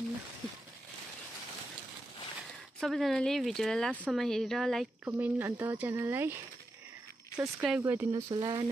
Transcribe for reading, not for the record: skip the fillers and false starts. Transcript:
सबैजनाले भिडियोलाई लास्टसम्म हेरेर लाइक, कमेन्ट अन्त च्यानललाई सब्सक्राइब गरिदिनुहोस् होला।